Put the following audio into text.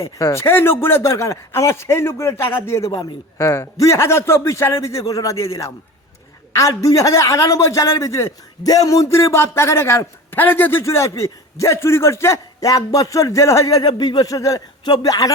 সেই লোকগুলোর দরকার, আমার সেই লোকগুলোর টাকা দিয়ে দেবো আমি। 2024 সালের ভিতরে ঘোষণা দিয়ে দিলাম। আর 2098 সালের ভিতরে যে মন্ত্রীর বাপ টাকা টাকা ফেলে দিয়ে তুই চলে আসবি, যে চুরি করছে 1 বছর জেল হয়ে গেছে, 20 বছর জেল, 24।